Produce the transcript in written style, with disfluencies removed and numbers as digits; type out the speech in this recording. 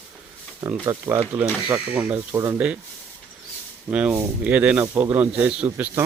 ఎంత క్లాతులు ఎంత చక్కగా ఉన్నాయి చూడండి. మేము ఏదైనా ప్రోగ్రాం చేసి చూపిస్తాం.